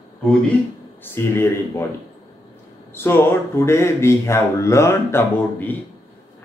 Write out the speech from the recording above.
To the ciliary body. So today we have learnt about the